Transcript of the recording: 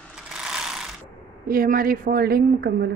ये हमारी फोल्डिंग मुकम्मल।